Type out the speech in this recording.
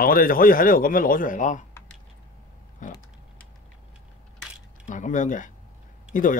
我哋就可以喺呢度咁樣攞出嚟啦，係啦，嗱咁樣嘅，呢度。